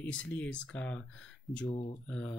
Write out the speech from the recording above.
इसलिए इसका जो